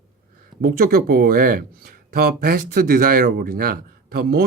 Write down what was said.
목적격 보어에 the best desirable이냐, the most.